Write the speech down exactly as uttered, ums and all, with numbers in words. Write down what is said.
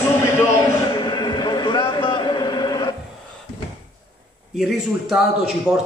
Subito con Thuram. Il risultato ci porta